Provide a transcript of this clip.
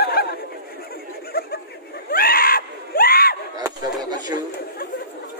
Dan sudah melakukan shoot.